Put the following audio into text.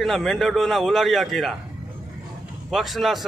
મેન્ડેટોના ઉલારિયા કર્યા. પક્ષના.